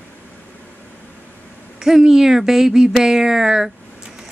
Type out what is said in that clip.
Come here, baby bear.